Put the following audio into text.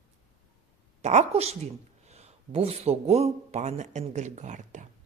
Також він був слугою пана Енгельгарда.